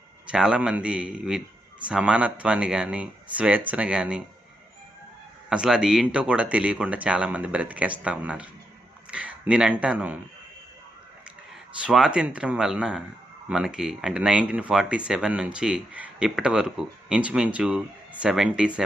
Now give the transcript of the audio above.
చాలామంది సమానత్వాన్ని కానీ స్వేచ్ఛను కానీ అసలు అది ఏంటో కూడా తెలియకుండా చాలామంది బ్రతికేస్తూ ఉన్నారు. నేను అంటాను, స్వాతంత్రం వలన మనకి అంటే 1947 నుంచి ఇప్పటి వరకు ఇంచుమించు 77.